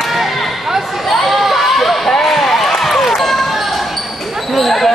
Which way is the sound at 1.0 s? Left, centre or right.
Centre.